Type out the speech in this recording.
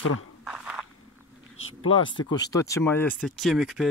Și plasticul și tot ce mai este chimic pe